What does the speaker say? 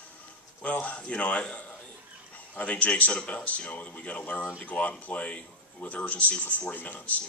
Well, you know, I think Jake said it best. You know, we got to learn to go out and play with urgency for 40 minutes.